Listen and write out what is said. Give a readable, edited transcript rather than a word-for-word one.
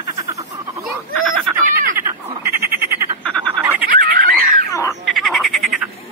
Лягушка!